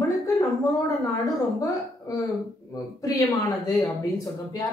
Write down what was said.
நம்மளுக்கு நம்மளோட நாடு ரொம்ப பிரியமானது அப்படின்னு சொல்றோம்.